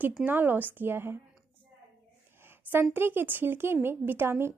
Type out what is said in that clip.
कितना लॉस किया है। संतरे के छिलके में विटामिन।